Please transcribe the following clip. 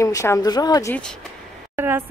Nie musiałam dużo chodzić. Teraz.